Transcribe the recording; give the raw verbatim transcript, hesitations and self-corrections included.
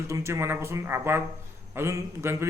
तुमचे मनापासून आभार. अजून गणपती.